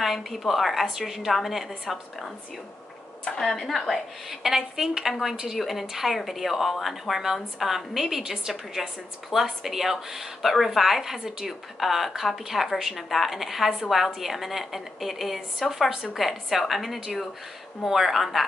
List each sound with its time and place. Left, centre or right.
0.0 s a woman's voice: centre
3.3 s a woman's voice: centre
5.6 s a woman's voice: centre
15.9 s a woman's voice: centre
16.2 s a woman's voice: centre